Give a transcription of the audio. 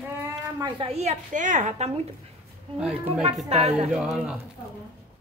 É, mas aí a terra tá muito, muito Aí como é que tá ele, olha lá.